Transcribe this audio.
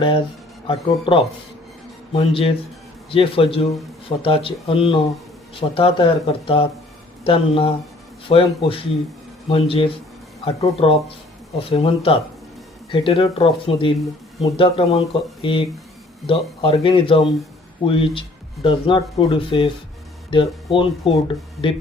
As autotrophs. म्हणजेच जे सजीव स्वतःचे अन्न स्वतः तयार करतात त्यांना स्वयंपोषी म्हणजेच ऑटोट्रॉफ्स असे म्हणतात. हेटेरोट्रॉफ्समधील मुद्दा क्रमांक 1, the organism which does not produces their own food.